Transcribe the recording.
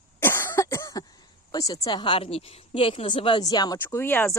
Ось оце гарні. Я їх називаю з ямочкою. Я